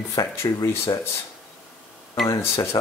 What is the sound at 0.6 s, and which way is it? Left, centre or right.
Speech, left.